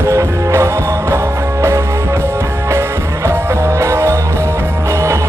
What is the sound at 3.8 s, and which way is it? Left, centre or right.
Music, right.